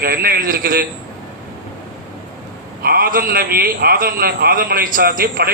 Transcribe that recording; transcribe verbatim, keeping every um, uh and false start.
என்ன எழுதியிருக்குது? ஆதம் நபியை, ஆதம் ஆதம் அலைஹிஸ்ஸலாத்தை படை.